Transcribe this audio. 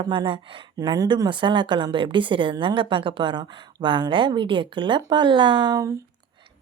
நண்டு மசாலா குழம்பு எப்படி செய்கிறதுன்னு தாங்க பார்க்க போகிறோம். வாங்க வீடியோக்குள்ளே போகலாம்.